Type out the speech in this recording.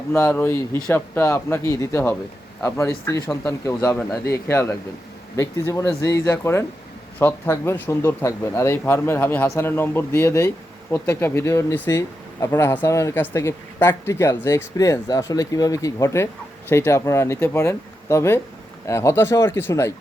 আপনার ওই হিসাবটা আপনাকেই দিতে হবে, আপনার স্ত্রী সন্তান কেউ যাবে না, এদিকে খেয়াল রাখবেন। ব্যক্তি জীবনে যেই যা করেন সৎ থাকবেন, সুন্দর থাকবেন। আর এই ফার্মের আমি হাসানের নম্বর দিয়ে দেই প্রত্যেকটা ভিডিওর নিচেই, আপনারা হাসানের কাছ থেকে প্র্যাকটিক্যাল যে এক্সপিরিয়েন্স আসলে কীভাবে কি ঘটে সেইটা আপনারা নিতে পারেন। তবে হতাশ হওয়ার কিছু নাই।